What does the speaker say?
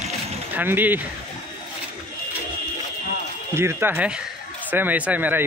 ठंडी गिरता है, सेम ऐसा ही मेरा।